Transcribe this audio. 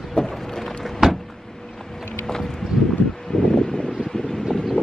(no speech)